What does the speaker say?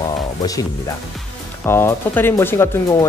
Machine입니다. Total Hip machine 같은 경우.